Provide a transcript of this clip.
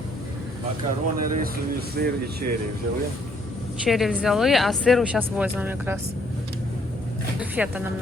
Макарони рисові, сир і чері взяли. Чері взяли, а сиру зараз возьмемо якраз. Фета нам.